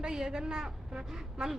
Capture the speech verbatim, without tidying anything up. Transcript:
ఏదన్నా ప్ర- మన.